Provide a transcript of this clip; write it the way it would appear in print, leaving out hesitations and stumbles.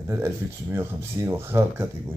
هنا 2950 واخا ال catégorie.